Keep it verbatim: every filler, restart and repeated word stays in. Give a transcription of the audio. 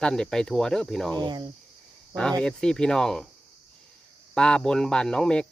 ท่านได้ไปทัวร์เด้อพี่น้องนี่ แม่น เอา FC พี่น้อง ป่าบนบ้านหนองเม็ก